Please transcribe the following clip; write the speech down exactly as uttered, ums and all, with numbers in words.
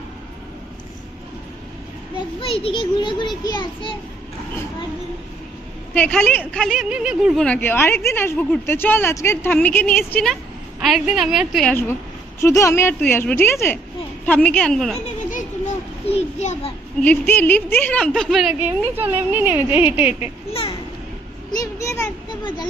দেখবো এইদিকে ঘুরে ঘুরে কি আছে। হ্যাঁ, খালি খালি এমনি এমনি ঘুরবো না কেউ, আরেকদিন আসবো ঘুরতে। চল, আজকে ঠাম্মিকে নিয়ে এসছি না, আরেকদিন আমি আর তুই আসবো, শুধু আমি আর তুই আসবো, ঠিক আছে? হ্যাঁ। ঠাম্মিকে আনবো না। লিফট দিয়ে আবার। লিফট দিয়ে, লিফট দিয়ে নামতে হবে নাকি? এমনি চল, এমনি নেমে যায় হেঁটে হেঁটে। না, লিফট দিয়ে নামতে মজা।